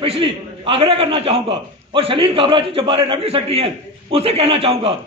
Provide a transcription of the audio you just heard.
Specially आग्रह करना चाहूंगा और शलील काबरा जी जो हमारे रेवेन्यू सेक्रेटरी हैं उनसे कहना चाहूंगा।